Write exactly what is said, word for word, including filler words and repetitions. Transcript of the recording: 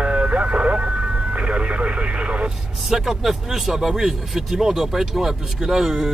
cinquante-neuf plus, ah bah oui, effectivement, on doit pas être loin, puisque là, euh,